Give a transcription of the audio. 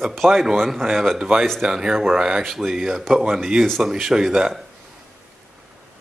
Applied one. I have a device down here where I actually put one to use. Let me show you that.